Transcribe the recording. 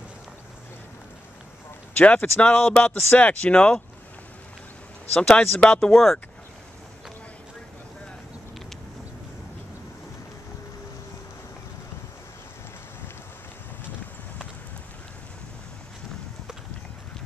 Jeff, it's not all about the sex, you know. Sometimes it's about the work.